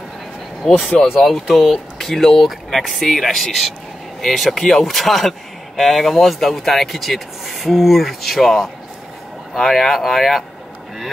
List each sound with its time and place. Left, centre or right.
0.7 s speech: centre
1.0 s speech: centre